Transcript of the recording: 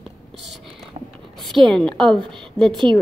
skin of the T.